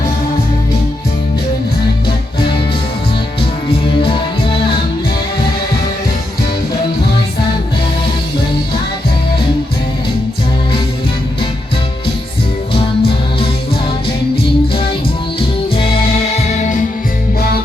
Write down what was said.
เดินหาดวัดไต หาดผู้เดือยามแลง เบิ่งหอยสร้างแปลงเบิ่งผาแต้มแป้งใจ สื่อความหมายว่าแผ่นดินเคยห่วงแยง บอก